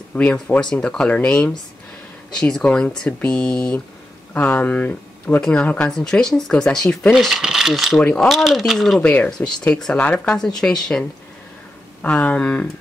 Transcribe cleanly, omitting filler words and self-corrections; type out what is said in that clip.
Reinforcing the color names. She's going to be working on her concentration skills as she finishes sorting all of these little bears, which takes a lot of concentration.